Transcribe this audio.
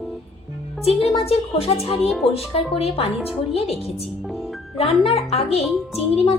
চিংড়ি মাছের খোসা ছাড়িয়ে পরিষ্কার করে পানি ঝরিয়ে রেখেছি। রান্নার আগেই চিংড়ি মাছ।